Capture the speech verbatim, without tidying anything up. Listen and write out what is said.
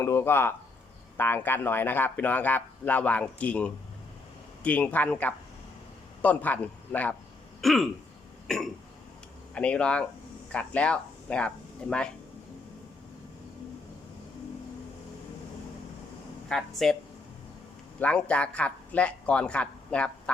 ดูก็ ต่างกันหน่อยนะครับพี่น้องครับระหว่างกิ่ง กิ่งพันธุ์กับ ต้นพันธุ์นะครับ อันนี้พี่น้องขัดแล้วนะครับเห็นไหม ขัดเสร็จ หลังจากขัดและก่อนขัดนะครับ